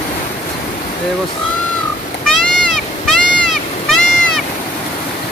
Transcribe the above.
Bos.